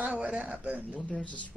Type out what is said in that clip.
What happened? Well, there's this.